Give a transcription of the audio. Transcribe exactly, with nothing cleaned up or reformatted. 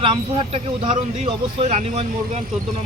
রামপুরহাটটাকে উদাহরণ দিই, অবশ্যই রানীগঞ্জ মোরগ্রাম চোদ্দ নম্বর।